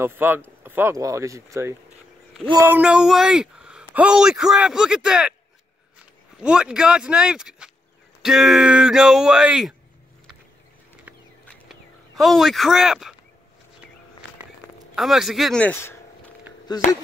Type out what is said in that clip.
Fog wall, I guess you'd say. Whoa, no way! Holy crap, look at that! What in God's name? Dude, no way! Holy crap! I'm actually getting this. Suzuki.